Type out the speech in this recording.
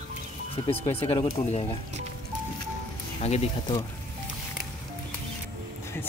सिर्फ इसको ऐसे करोगे टूट जाएगा। आगे दिखा तो।